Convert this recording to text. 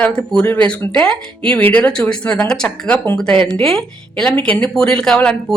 తర్వాత పూరీలు వేసుకుంటే ఈ వీడియోలో చూపిస్తున్న విధంగా చక్కగా పొంగుతాయండి. ఇలా మీకు ఎన్ని పూరీలు కావాలో అన్ని.